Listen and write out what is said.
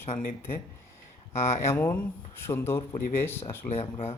সান্নিধ্যে। এমন সুন্দর পরিবেশ আসলে আমরা।